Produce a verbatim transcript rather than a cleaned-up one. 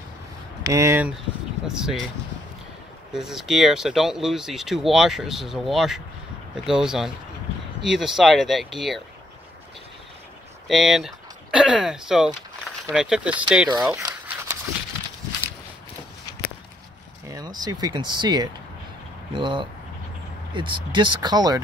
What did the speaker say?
And let's see, this is gear, so don't lose these two washers. There's a washer that goes on either side of that gear. And so when I took the stator out, and let's see if we can see it, uh, it's discolored.